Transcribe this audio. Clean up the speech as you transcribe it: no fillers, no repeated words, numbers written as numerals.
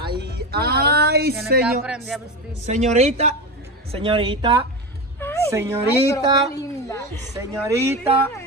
Ay, ay, señor. Señorita, señorita, señorita, señorita.